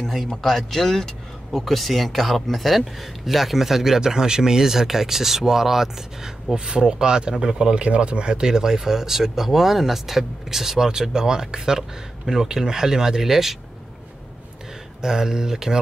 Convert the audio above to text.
هي مقاعد جلد وكرسيين كهرب مثلا. لكن مثلا تقول عبد الرحمن وش يميزها كاكسسوارات وفروقات؟ أنا أقول لك والله الكاميرات المحيطيه اللي ضايفها سعود بهوان، الناس تحب اكسسوارات سعود بهوان أكثر من الوكيل المحلي، ما أدري ليش. الكاميرات.